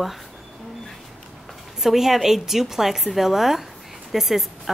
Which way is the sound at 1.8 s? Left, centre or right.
Centre.